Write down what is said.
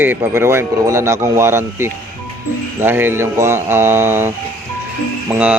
Okay, paperewind, pero wala na akong warranty. Dahil yung mga